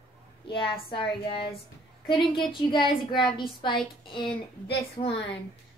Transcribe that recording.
Yeah, sorry guys. Couldn't get you guys a gravity spike in this one.